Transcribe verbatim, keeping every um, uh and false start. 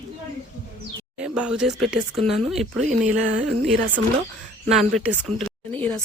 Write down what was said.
బాగు చేసి పెట్టేసుకున్నాను. ఇప్పుడు ఈ నీళ్ళ ఈ రసంలో నానబెట్టేసుకుంటున్నాను. ఈ రసం.